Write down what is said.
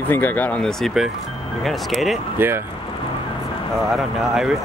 You think I got on this, Ipe? You're gonna skate it? Yeah. Oh, I don't know.